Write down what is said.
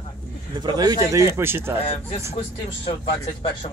Не продають, а дають почитати. В зв'язку з тим, що в 21